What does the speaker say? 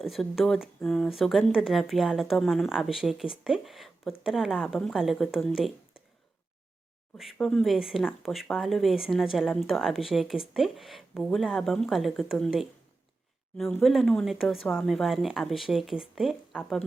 సుగంధ ద్రవ్యాలతో మనం అభిషేకిస్తే పుత్రలాభం కలుగుతుంది. పుష్పాలు వేసిన జలంతో అభిషేకిస్తే భూలాభం కలుగుతుంది. నువ్వుల నూనెతో స్వామివారిని అభిషేకిస్తే.